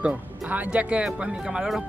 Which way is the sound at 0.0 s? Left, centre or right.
Right.